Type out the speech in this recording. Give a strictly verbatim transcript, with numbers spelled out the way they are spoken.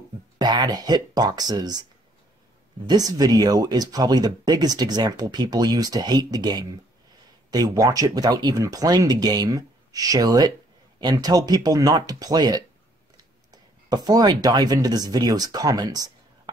Bad hitboxes. This video is probably the biggest example people use to hate the game. They watch it without even playing the game, share it, and tell people not to play it. Before I dive into this video's comments,